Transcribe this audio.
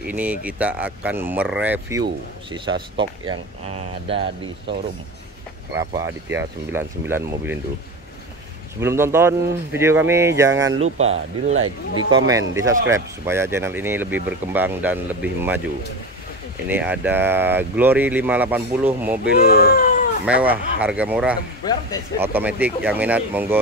Ini kita akan mereview sisa stok yang ada di showroom Rafa Aditya 99 Mobilindo. Sebelum tonton video kami, jangan lupa di like, di komen, di subscribe supaya channel ini lebih berkembang dan lebih maju. Ini ada Glory 580, mobil mewah harga murah, otomatis. Yang minat monggo.